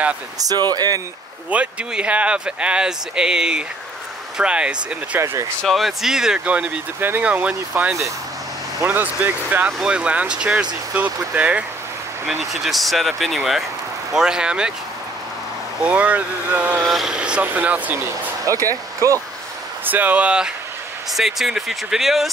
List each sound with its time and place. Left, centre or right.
0.5 s speech: right
1.5 s speech: centre
5.1 s speech: right
5.6 s speech: centre
7.0 s speech: right
9.7 s speech: centre
12.3 s speech: centre
15.8 s speech: centre
16.8 s speech: centre
17.1 s speech: centre
18.4 s speech: right
19.8 s speech: right; by 22.3 s centre